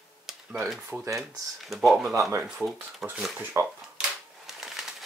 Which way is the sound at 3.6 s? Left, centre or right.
Right.